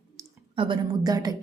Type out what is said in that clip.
ಅವನ ಮುದ್ದಾಟಕ್ಕೆ.